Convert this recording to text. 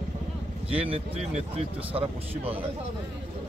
যে নেত্রীর নেতৃত্বে সারা পশ্চিমবাংলায়।